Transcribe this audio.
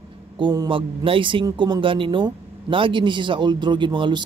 Kung mag 9-5 man gani, no, naagi ni siya sa all draw gyud, mga lods.